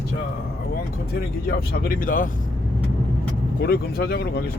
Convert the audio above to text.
자, 아왕 컨테이너 기지 앞 사거리입니다. 고래 검사장으로 가겠습니다.